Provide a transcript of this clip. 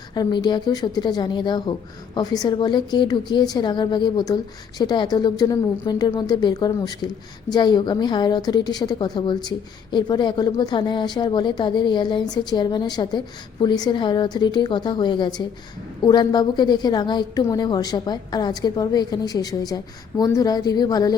আর মিডিয়াকেও সত্যিটা জানিয়ে দেওয়া হোক। অফিসার বলে, কে ঢুকিয়েছে রাঙার ব্যাগে বোতল সেটা এত লোকজনের মুভমেন্টের মধ্যে বের করা মুশকিল। যাই হোক, আমি হায়ার অথরিটির সাথে কথা বলছি। এরপরে একলব্য থানায় আসে আর বলে তাদের এয়ারলাইন্সের চেয়ারম্যানের সাথে পুলিশের হায়ার অথরিটির কথা হয়ে গেছে। উড়ানবাবুকে দেখে রাঙা একটু মনে ভরসা পায়। আর আজকের পর্ব এখানেই শেষ হয়ে যায়। বন্ধুরা, রিভিউ ভালো।